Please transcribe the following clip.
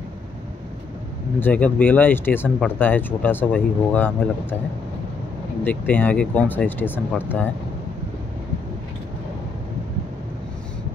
Jagatbela station पड़ता है छोटा सा, वही होगा हमें लगता है। देखते हैं आगे कौन सा स्टेशन पड़ता है।